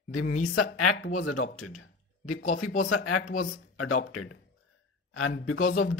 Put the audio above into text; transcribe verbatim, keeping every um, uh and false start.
The MISA Act was adopted. The COFEPOSA Act was adopted. And because of